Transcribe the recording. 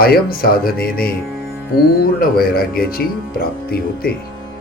कायम साधनेने पूर्ण वैराग्याची प्राप्ती होते.